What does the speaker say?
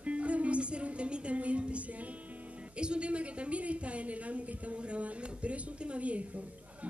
Ahora vamos a hacer un temita muy especial. Es un tema que también está en el álbum que estamos grabando, pero es un tema viejo.